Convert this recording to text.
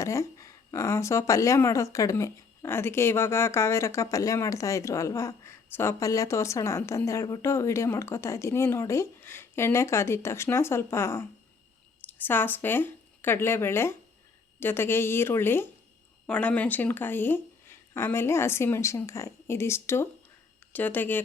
So ಪಲ್ಯ ಮಾಡೋದು ಕಡಿಮೆ. ಅದಕ್ಕೆ ಇವಾಗ ಕಾವೇರಕ್ಕ ಪಲ್ಯ ಮಾಡ್ತಾಯಿದ್ರು ಅಲ್ವಾ, ಸೊ ಆ ಪಲ್ಯ ತೋರಿಸೋಣ ಅಂತಂದು ಹೇಳ್ಬಿಟ್ಟು ವೀಡಿಯೋ ಮಾಡ್ಕೋತಾ ಇದ್ದೀನಿ ನೋಡಿ. ಎಣ್ಣೆ ಕಾದಿದ ತಕ್ಷಣ ಸ್ವಲ್ಪ ಸಾಸಿವೆ, ಕಡಲೆಬೇಳೆ, ಜೊತೆಗೆ ಈರುಳ್ಳಿ, ಒಣಮೆಣ್ಸಿನ್ಕಾಯಿ, ಆಮೇಲೆ ಹಸಿಮೆಣ್ಸಿನ್ಕಾಯಿ, ಇದಿಷ್ಟು ಜೊತೆಗೆ.